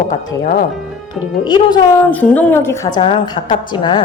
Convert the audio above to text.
것 같아요. 그리고 1호선 중동역이 가장 가깝지만